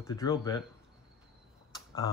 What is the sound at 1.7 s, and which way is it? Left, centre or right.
Tick, centre.